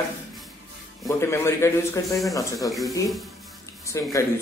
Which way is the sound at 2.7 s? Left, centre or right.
Centre.